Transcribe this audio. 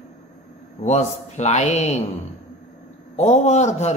Was flying over the